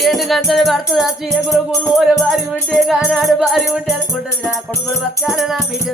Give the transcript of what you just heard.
ఎందుకంటే భర్త చచ్చి ఎగురు గుళ్ళోరే భార్య ఉంటే కానాడు భార్య ఉంటే అనుకుంటుంది, నా కొడుకులు బతకాలి, నా బిడ్డ.